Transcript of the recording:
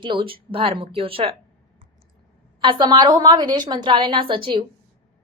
એટલો જ ભાર મૂક્યો છે. આ સમારોહમાં વિદેશ મંત્રાલયના સચિવ.